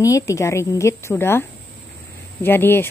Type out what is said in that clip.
Ini 3 ringgit sudah. Jadi